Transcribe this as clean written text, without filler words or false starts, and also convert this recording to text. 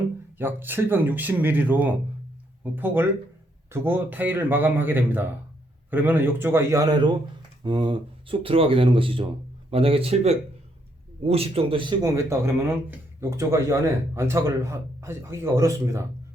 약 760mm로 폭을 두고 타일을 마감하게 됩니다. 그러면 욕조가 이 안으로 쑥 들어가게 되는 것이죠. 만약에 750 정도 시공했다 그러면은 욕조가 이 안에 안착을 하기가 어렵습니다.